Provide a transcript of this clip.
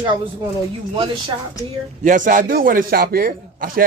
Out what's going on. You want to shop here? Yes, I do want to shop here. I should.